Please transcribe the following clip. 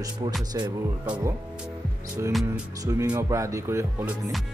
Sports আছে, এইবোৰ পাব, চুইমিঙৰ পৰা আদি কৰি সকলোখিনি।